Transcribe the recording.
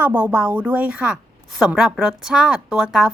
เบาๆด้วยค่ะสำหรับรสชาติตัวกา